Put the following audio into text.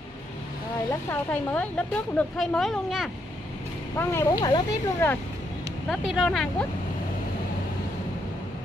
Rồi lớp sau thay mới, lớp trước cũng được thay mới luôn nha. Con này 4 phải lớp tiếp luôn rồi. Lớp Tiron Hàn Quốc.